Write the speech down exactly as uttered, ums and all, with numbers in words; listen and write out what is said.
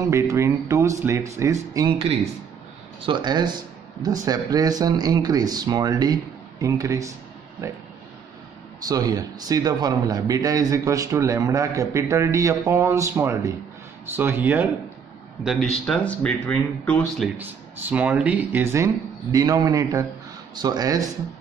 Between two slits is increase. So as the separation increase, small d increase, right? So here see the formula, beta is equals to lambda capital D upon small d. So here the distance between two slits, small d is in denominator. So as